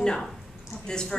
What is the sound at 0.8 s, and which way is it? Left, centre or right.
Speech, centre.